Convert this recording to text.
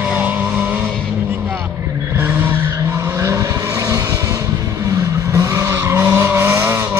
Weronika.